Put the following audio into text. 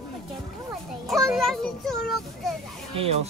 こんなに揃ってない。いいよ。